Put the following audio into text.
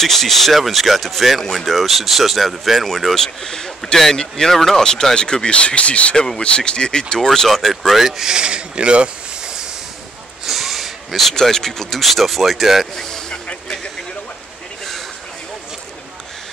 67's got the vent windows. This doesn't have the vent windows. But then, you never know. Sometimes it could be a 67 with 68 doors on it, right? You know? I mean, sometimes people do stuff like that.